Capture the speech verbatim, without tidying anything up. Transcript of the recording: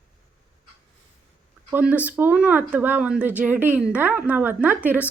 ಒಂದು ಸ್ಪೂನು ಅಥವಾ ಒಂದು ಜೇಡಿಯಿಂದ ನಾವು ಅದನ್ನ ತಿರುಸ್.